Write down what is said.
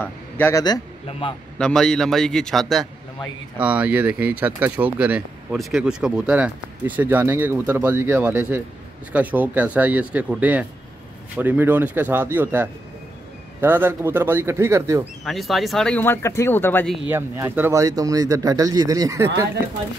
क्या कहते हैं? लम्बा। लंबाई, लंबाई की छत है। लंबाई की छत। हाँ, ये देखें, ये छत का शौक करें। और इसके कुछ कबूतर हैं, इससे जानेंगे कबूतरबाजी के हवाले से इसका शौक कैसा है। ये इसके खुडे हैं और इमीडोन इसके साथ ही होता है। ज़्यादातर कबूतरबाजी इकट्ठी करते हो? हाँ जी सारी सारी उम्र इकट्ठी कबूतरबाजी की है हमने। कबूतरबाजी तुमने इधर टाइटल जीतनी है। हाँ।